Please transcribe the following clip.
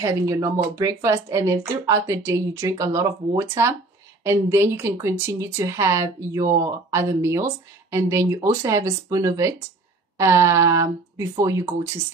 Having your normal breakfast, and then throughout the day you drink a lot of water, and then you can continue to have your other meals, and then you also have a spoon of it before you go to sleep.